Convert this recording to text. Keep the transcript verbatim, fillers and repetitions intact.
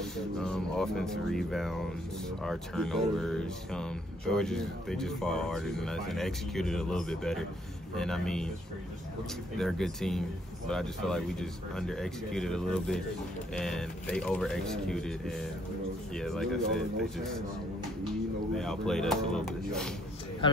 Um, offensive rebounds, our turnovers, um, they were just they just fought harder than us and executed a little bit better. And I mean, they're a good team, but I just feel like we just under executed a little bit, and they over executed. And yeah, like I said, they just they outplayed us a little bit.